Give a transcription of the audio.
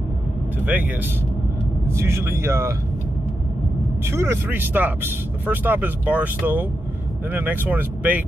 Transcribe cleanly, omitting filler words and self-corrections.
To Vegas, it's usually 2 to 3 stops. The first stop is Barstow, then the next one is